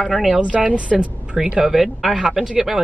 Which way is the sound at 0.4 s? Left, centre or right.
Right.